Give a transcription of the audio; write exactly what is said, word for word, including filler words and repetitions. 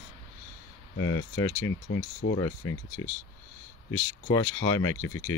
Uh, thirteen point four, I think it is. It's quite high magnification.